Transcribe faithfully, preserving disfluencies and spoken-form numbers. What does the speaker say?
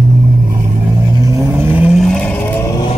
(no speech)